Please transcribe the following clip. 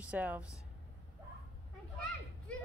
Yourselves. I can't do.